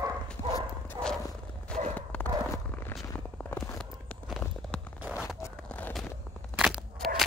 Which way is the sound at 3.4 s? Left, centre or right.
Left.